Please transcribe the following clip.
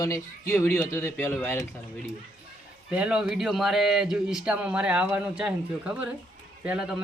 અને કયો વિડીયો હતો તે પહેલો વાયરલ થવાનો વિડીયો? પહેલો વિડીયો મારે જો ઇન્સ્ટામાં મારે આવવાનું ચાહે થયો, ખબર હે? પહેલાં તો.